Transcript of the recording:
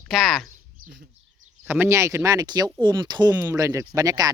ค่ะ คันมันใหญ่ขึ้นมาเนี่ยเขียวอุ่มทุ่มเลย บรรยากาศ